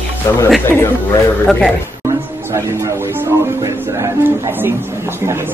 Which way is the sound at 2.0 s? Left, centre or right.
Right.